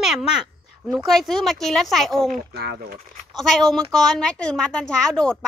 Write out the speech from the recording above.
แหม่มอ่ะหนูเคยซื้อมากินแล้วใส่องค์ นาวโดด ใส่องค์มังกรไว้ตื่นมาตอนเช้าโดดไป